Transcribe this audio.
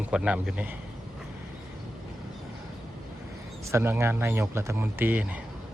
ขวดน้ำอยู่นี่ สำนักงานนายกรัฐมนตรีนี่